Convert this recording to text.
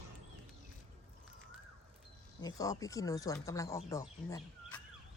นี่ก็พริกขี้หนูสวนกำลังออกดอกเพื่อน